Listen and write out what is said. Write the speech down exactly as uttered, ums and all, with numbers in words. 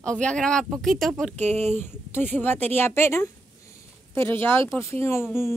Os voy a grabar poquito porque estoy sin batería apenas, pero ya hoy por fin.